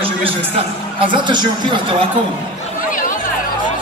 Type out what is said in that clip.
Više stati. Ali zato ćemo pivat ovako.